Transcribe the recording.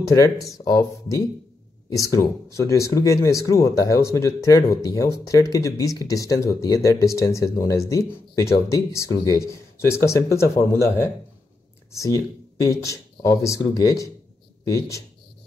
Threads of the screw. So जो screw gauge में screw होता है उसमें जो थ्रेड होती है उस थ्रेड के जो बीच की डिस्टेंस होती है, that distance is known as the pitch of the screw gauge. So इसका सिंपल सा फॉर्मूला है, C pitch of screw gauge, pitch।